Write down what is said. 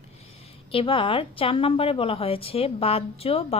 এবার 4 নম্বরে বলা হয়েছে বাহ্য বা